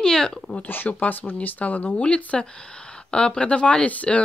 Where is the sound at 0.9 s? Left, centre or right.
Left.